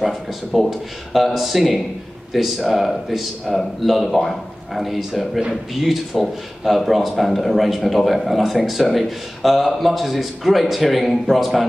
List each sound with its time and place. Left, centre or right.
0.0 s a man's voice: centre